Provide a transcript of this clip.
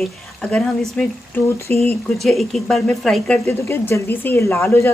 अगर हम इसमें 2-3 गुजिया एक एक बार में फ्राई करते हैं तो क्या जल्दी से ये लाल हो जाता।